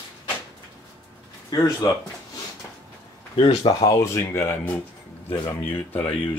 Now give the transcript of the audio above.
Here's the housing that I use.